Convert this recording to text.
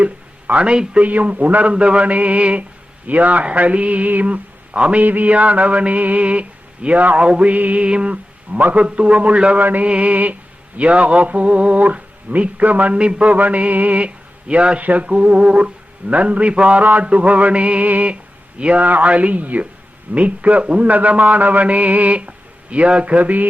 அனைத்தையும் உணர்ந்தவனே, யா ஹலீம் அமைதியானவனே, யா அவீம் மகத்துவமுள்ளவனே, யா கஃபூர் மிக்க மன்னிப்பவனே, யா ஷகூர் நன்றி பாராட்டுபவனே, யா அலிய் மிக்க உன்னதமானவனே, யா கபீர்.